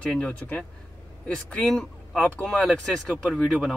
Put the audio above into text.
Change हो चुके हैं। स्क्रीन आपको मैं अलग से इसके ऊपर वीडियो बनाऊँ।